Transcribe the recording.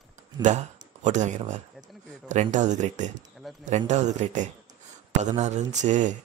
இந்தா போட்டு காமிக்கிறேன் பாரு. ரெண்டாவது கிரேட்டு 16 இருந்துச்சு.